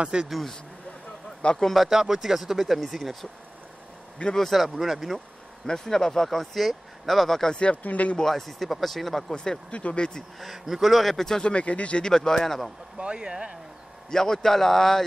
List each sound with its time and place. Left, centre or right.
0.0 s speech: right
1.6 s speech: centre
1.9 s speech: centre
4.4 s speech: centre
5.7 s speech: centre
7.7 s speech: left
8.2 s speech: centre
9.3 s speech: centre
9.7 s speech: left
10.4 s speech: centre
11.4 s speech: left
12.0 s speech: centre
12.9 s speech: right
14.1 s speech: centre